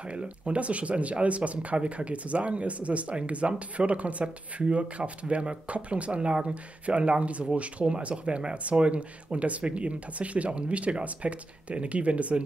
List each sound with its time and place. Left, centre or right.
0.1 s speech: right